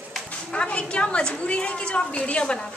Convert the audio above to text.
आपकी क्या मजबूरी है कि जो आप बेड़ियाँ बनाते?